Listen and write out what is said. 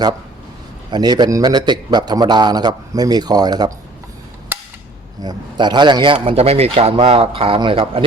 ครับ อันนี้เป็น magnetic แบบธรรมดานะครับ ไม่มีคอยล์นะครับ แต่ถ้าอย่างเงี้ยมันจะไม่มีการว่าค้างเลยครับอันนี้